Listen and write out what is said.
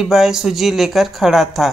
Boy सूजी लेकर खड़ा था।